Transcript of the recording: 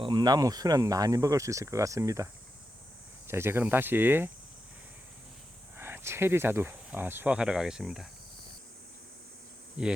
엄나무 순은 많이 먹을 수 있을 것 같습니다. 자, 이제 그럼 다시 체리 자두 수확하러 가겠습니다. 예,